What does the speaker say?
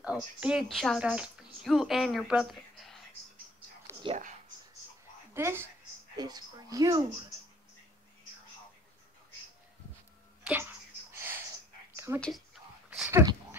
A big shout out for you and your brother. Yeah. This is for you. Yeah. How much is?